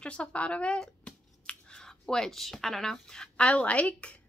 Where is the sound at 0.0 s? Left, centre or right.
Centre.